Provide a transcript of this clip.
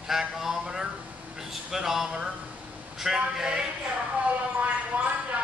Tachometer, speedometer, trim gauge.